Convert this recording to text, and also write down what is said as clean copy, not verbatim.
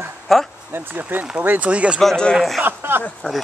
Huh? Empty your paint, but wait until he gets back down. Yeah.